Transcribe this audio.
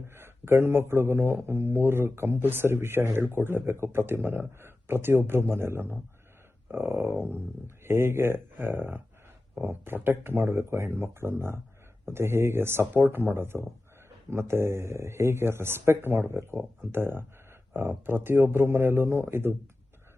ಗಂಡು ಮಕ್ಳಿಗೂ ಮೂರು ಕಂಪಲ್ಸರಿ ವಿಷಯ ಹೇಳ್ಕೊಡ್ಲೇಬೇಕು ಪ್ರತಿಯೊಬ್ಬರ ಮನೆಯಲ್ಲೂ. ಹೇಗೆ ಪ್ರೊಟೆಕ್ಟ್ ಮಾಡಬೇಕು ಹೆಣ್ಮಕ್ಳನ್ನು, ಮತ್ತು ಹೇಗೆ ಸಪೋರ್ಟ್ ಮಾಡೋದು, ಮತ್ತು ಹೇಗೆ ರೆಸ್ಪೆಕ್ಟ್ ಮಾಡಬೇಕು ಅಂತ ಪ್ರತಿಯೊಬ್ಬರ ಮನೆಯಲ್ಲೂ ಇದು.